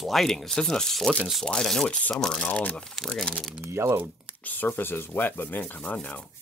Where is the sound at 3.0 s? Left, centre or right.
Centre.